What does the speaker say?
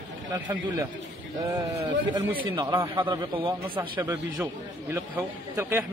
الحمد لله. في المسنة راها حاضره بقوة، ننصح الشباب يجوا يلقحوا التلقيح.